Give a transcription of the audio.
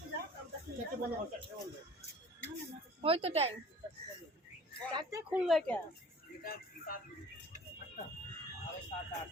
ওই তো টাইম। 4টে খুললো এটা।